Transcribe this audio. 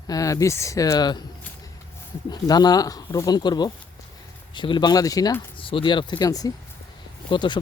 বীজ দানা রোপণ করব, সেগুলি বাংলাদেশি না, সৌদি আরব থেকে আনছি। গত।